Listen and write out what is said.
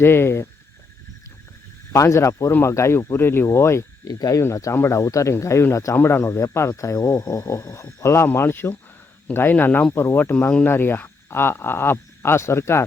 જે પાંજરાપોરમાં ગાયું પૂરેલી હોય એ ગાયોના ચામડા ઉતારીને ગાયોના ચામડાનો વેપાર થાય. ઓહો હો હો, ભલા માણસો, ગાયના નામ પર વોટ માંગનારી આ સરકાર.